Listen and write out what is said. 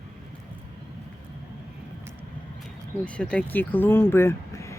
Ось такі клумби.